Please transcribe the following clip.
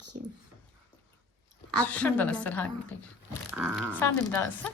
Şuradan ısır hangi peki? Sen de bir daha ısır.